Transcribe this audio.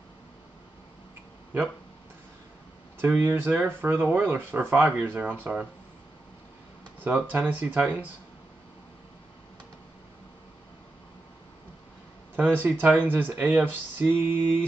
Yep. 2 years there for the Oilers, or 5 years there, I'm sorry. So, Tennessee Titans. Tennessee Titans is AFC.